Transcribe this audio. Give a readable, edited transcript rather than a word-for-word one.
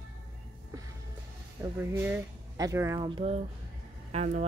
Over here, Edgar Allan Poe. I don't know.